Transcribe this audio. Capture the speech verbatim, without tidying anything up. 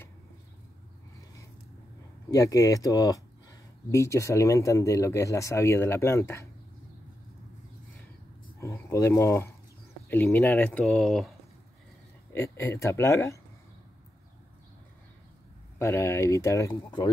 Ya que estos bichos se alimentan de lo que es la savia de la planta. Podemos eliminar estos, esta plaga para evitar problemas.